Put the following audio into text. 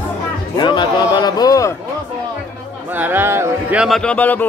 Jean matou uma bola boa. Jean matou uma bola boa.